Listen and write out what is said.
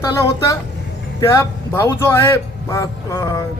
आलं होतं. त्या भाऊ जो आहे.